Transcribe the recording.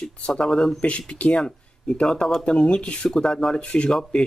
Só estava dando peixe pequeno. Então eu estava tendo muita dificuldade na hora de fisgar o peixe.